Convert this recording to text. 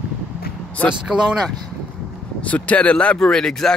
West Kelowna. So Ted, elaborate exactly.